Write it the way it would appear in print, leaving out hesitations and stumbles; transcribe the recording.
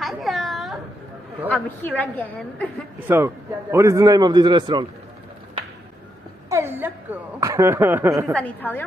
Hello! I'm here again. So, what is the name of this restaurant? El Loco. This is an Italian